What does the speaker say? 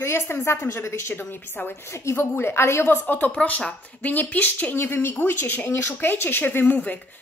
Jŏ jestem za tym, żeby wyście do mie pisały i w ôgōle, ale jŏ wŏs ô to proszã. Wy niy piszcie i niy wymigujcie sie i niy szukejcie sie wymōwek.